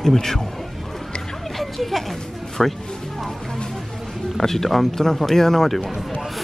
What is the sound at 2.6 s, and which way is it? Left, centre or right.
Speech, centre.